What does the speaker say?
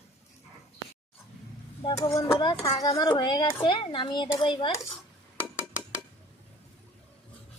দেখো বন্ধুরা, শাক আমার হয়ে গেছে, নামিয়ে দেবো এবার।